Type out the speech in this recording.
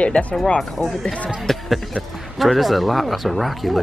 That's a rock over there. Troy, that's a lot. That's a rock you look.